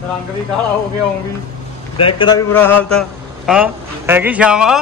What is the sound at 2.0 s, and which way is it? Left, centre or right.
Speech, centre.